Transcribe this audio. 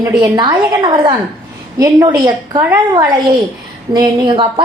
என்னுடைய நாயகன் அவர்தான். என்னுடைய கழல் வலையை எங்கள் அப்பா.